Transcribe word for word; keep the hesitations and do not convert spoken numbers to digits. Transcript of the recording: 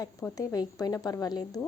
లేకపోతే వేయకపోయినా పర్వాలేదు.